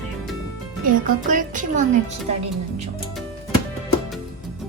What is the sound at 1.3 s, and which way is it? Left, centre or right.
Speech, centre.